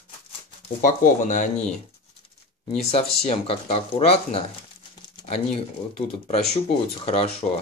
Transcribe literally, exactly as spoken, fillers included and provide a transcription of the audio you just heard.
Упакованы они не совсем как-то аккуратно. Они вот тут вот прощупываются хорошо.